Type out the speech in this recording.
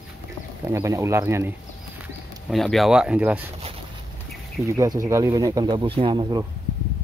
Kayaknya banyak ularnya nih. Banyak biawak yang jelas. Itu juga sesekali banyak ikan gabusnya Mas Bro.